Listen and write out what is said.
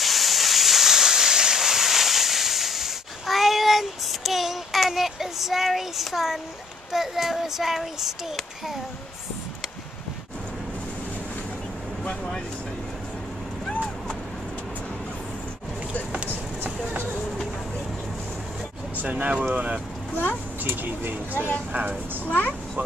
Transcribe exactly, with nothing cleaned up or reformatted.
I went skiing and it was very fun, but there was very steep hills. Why, why did you say that? So now we're on a What? T G V to Paris. What?